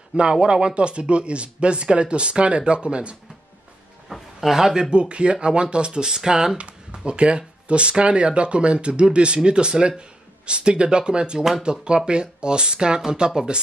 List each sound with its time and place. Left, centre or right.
0.1 s speech: right
4.1 s speech: centre
4.9 s speech: right
7.1 s speech: right